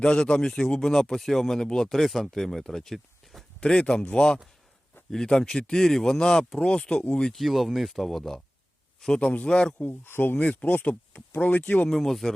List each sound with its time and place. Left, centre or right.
0.0 s speech: centre
7.4 s speech: centre
10.1 s speech: left
10.4 s speech: centre
10.8 s speech: left
11.9 s speech: centre